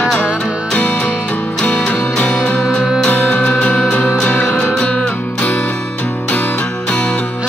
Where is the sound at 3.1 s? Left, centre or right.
Left.